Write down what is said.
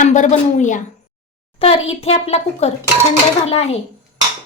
सांबर बनवूया. तर इथे आपला कुकर थंड झाला आहे.